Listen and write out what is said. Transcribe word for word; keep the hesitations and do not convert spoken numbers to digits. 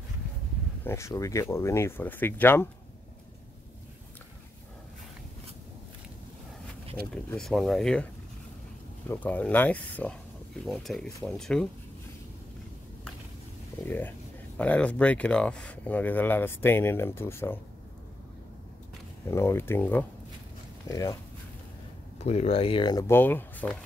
Make sure we get what we need for the fig jam. I get this one right here. Look all nice. So we're gonna take this one too. Yeah. And I just break it off. You know, there's a lot of stain in them too, so you know everything go. Yeah. Put it right here in the bowl. So.